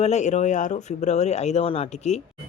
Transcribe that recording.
2026 ఫిబ్రవరి 5వ నాటికి.